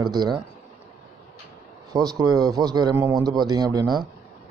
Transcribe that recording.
எடுத்துக்கிறேன். 4 square mm வந்து பார்த்திங்க அப்படின்னா.